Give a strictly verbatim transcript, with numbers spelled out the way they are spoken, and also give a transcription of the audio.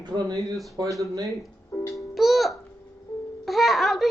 Ultra neydi? Spider ne? Bu he aldı.